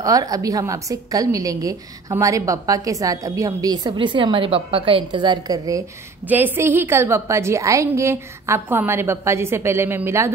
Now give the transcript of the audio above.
और अभी हम आपसे कल मिलेंगे हमारे बप्पा के साथ। अभी हम बेसब्री से हमारे बप्पा का इंतज़ार कर रहे हैं। जैसे ही कल बप्पा जी आएंगे, आपको हमारे बप्पा जी से पहले मैं मिला।